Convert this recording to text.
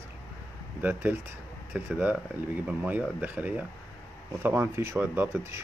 ده التلت ده اللي بيجيب المية الداخلية، وطبعا في شوية ضبط.